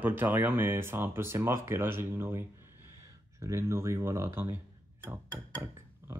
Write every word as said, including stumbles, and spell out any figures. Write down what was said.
Peu le terrarium et faire un peu ses marques. Et là, je les nourris. Je les nourris, voilà, attendez. Genre, tac, tac.